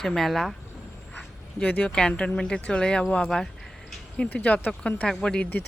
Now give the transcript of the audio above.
মেলা, যদিও ক্যান্টনমেন্টে চলে যাব আবার, কিন্তু যতক্ষণ থাকবো ঋদ্ধি।